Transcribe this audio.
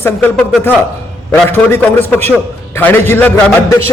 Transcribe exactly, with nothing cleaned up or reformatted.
संकल्पक तथा राष्ट्रवादी काँग्रेस पक्ष ठाणे जिल्हा ग्रामीण अध्यक्ष.